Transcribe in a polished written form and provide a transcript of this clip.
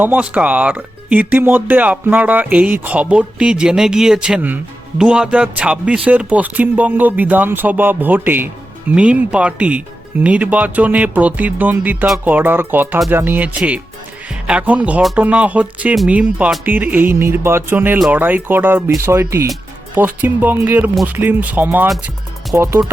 নমস্কার। ইতিমধ্যে আপনারা এই খবরটি জেনে গিয়েছেন, 2026-এর পশ্চিমবঙ্গ বিধানসভা ভোটে মিম পার্টি নির্বাচনে প্রতিদ্বন্দ্বিতা করার কথা জানিয়েছে। এখন ঘটনা হচ্ছে, মিম পার্টির এই নির্বাচনে লড়াই করার বিষয়টি পশ্চিমবঙ্গের মুসলিম সমাজ কতটা